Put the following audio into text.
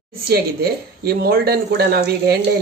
ಬಿಸಿಯಾಗಿದೆ. ಈ ಮೋಲ್ಡನ್ನು ಕೂಡ ನಾವೀಗ ಎಣ್ಣೆಯಲ್ಲಿ.